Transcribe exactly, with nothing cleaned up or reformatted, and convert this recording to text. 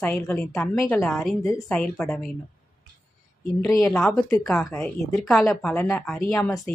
செயல்களின் தன்மைகளை அறிந்து செயல்பட வேணும். இன்றைய லாபத்துக்காக எதிர்கால பலனை அறியாமல்.